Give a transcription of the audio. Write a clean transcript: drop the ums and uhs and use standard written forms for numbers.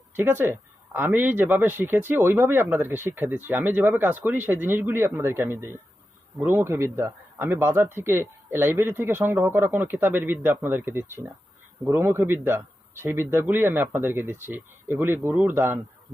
ঠিক আছে? আমি যেভাবে শিখেছি ওইভাবেই আপনাদেরকে শিক্ষা দিচ্ছি। আমি যেভাবে কাজ করি সেই জিনিসগুলি আপনাদেরকে আমি দিই। গুরুমুখী বিদ্যা, আমি বাজার থেকে, লাইব্রেরি থেকে সংগ্রহ করা কোনো কিতাবের বিদ্যা আপনাদেরকে দিচ্ছি না। গুরুমুখী বিদ্যা, সেই বিদ্যাগুলি আমি আপনাদেরকে দিচ্ছি। এগুলি গুরুর দান।